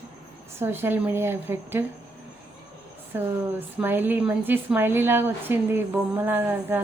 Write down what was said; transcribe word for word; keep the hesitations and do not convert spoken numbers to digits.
Social media effect. So smiley, మంచి smiley లాగా వచ్చింది, బొమ్మలాగా.